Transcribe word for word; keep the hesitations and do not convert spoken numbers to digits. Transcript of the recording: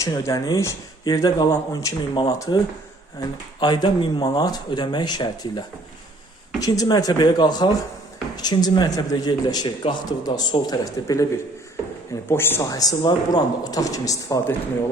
Ödəniş, yerdə qalan on iki min manatı, yəni ayda min manat ödəmək şərti ilə. İkinci mərtəbəyə qalxaq. İkinci mərtəbədə yerləşir. Qalxdıqda sol tərəfdə belə bir, yəni boş sahəsi var. Buranı da otaq kimi istifadə etmək olar.